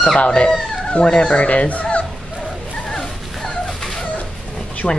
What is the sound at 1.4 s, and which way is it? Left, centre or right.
Speech, left.